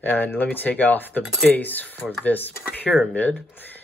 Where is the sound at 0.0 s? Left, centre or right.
Left.